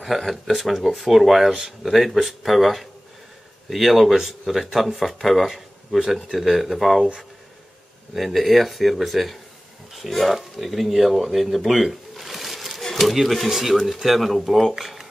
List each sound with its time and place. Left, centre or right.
0.2 s speech: centre
1.5 s speech: right
1.9 s speech: centre
8.1 s speech: centre
11.8 s a sound: centre
13.1 s speech: centre
14.0 s speech: centre
14.8 s a sound: centre